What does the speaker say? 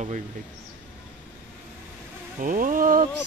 Wait, wait. Oops!